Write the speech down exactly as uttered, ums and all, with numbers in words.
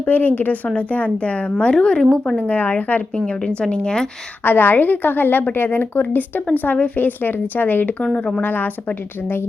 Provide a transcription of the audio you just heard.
பேர் என்கிட்ட சொன்னது, அந்த மருவை ரிமூவ் பண்ணுங்கள், அழகாக இருப்பீங்க அப்படின்னு சொன்னீங்க. அது அழகுக்காக இல்லை, பட் அது எனக்கு ஒரு டிஸ்டர்பன்ஸாகவே ஃபேஸில் இருந்துச்சு. அதை எடுக்கணும்னு ரொம்ப நாள் ஆசைப்பட்டுட்டு இருந்தேன்.